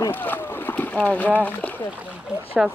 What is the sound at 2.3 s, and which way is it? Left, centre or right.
Boat, centre.